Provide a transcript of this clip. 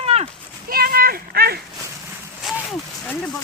태양아, 아, 태양이 얼른 먹.